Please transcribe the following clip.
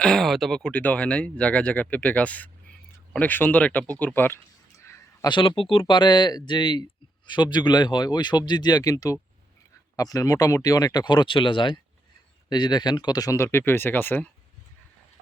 হয়তো বা খুঁটি দেওয়া হয় নাই, জায়গায় জায়গায় পেঁপে গাছ। অনেক সুন্দর একটা পুকুর পাড়। আসলে পুকুর পাড়ে যেই সবজিগুলাই হয় ওই সবজি দিয়া কিন্তু আপনার মোটামুটি অনেকটা খরচ চলে যায়। এই যে দেখেন কত সুন্দর পেঁপে হয়েছে গাছে।